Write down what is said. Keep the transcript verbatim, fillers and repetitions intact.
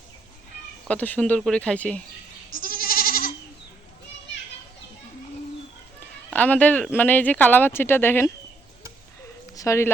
কত সুন্দর করে খাইছে। আমাদের মানে এই যে কালা বাচ্চাটা দেখেন, সরি।